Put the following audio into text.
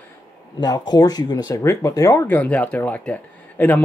Now, of course, you're going to say, Rick, but there are guns out there like that. And I'm